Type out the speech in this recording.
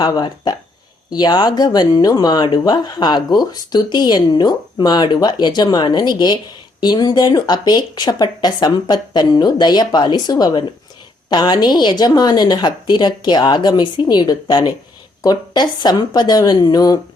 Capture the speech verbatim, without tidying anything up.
ಭಾವಾರ್ಥ: ಯಾಗವನ್ನು ಮಾಡುವ ಹಾಗೂ ಸ್ತುತಿಯನ್ನು ಮಾಡುವ ಯಜಮಾನನಿಗೆ ಇಂದ್ರನು ಅಪೇಕ್ಷೆಪಟ್ಟ ಸಂಪತ್ತನ್ನು ದಯಪಾಲಿಸುವವನು. ತಾನೇ ಯಜಮಾನನ ಹತ್ತಿರಕ್ಕೆ ಆಗಮಿಸಿ ನೀಡುತ್ತಾನೆ. ಕೊಟ್ಟ ಸಂಪದವನ್ನು.